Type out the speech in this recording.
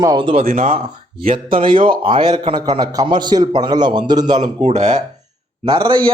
வந்து பார்த்திங்கன்னா எத்தனையோ ஆயிரக்கணக்கான கமர்ஷியல் படங்களில் வந்திருந்தாலும் கூட நிறைய.